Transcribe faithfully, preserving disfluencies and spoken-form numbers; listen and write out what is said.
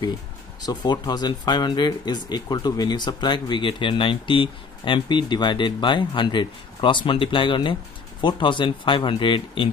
So four thousand five hundred is equal to, when you subtract, we get here ninety M P divided by hundred. Cross multiply गर्ने, four thousand five hundred.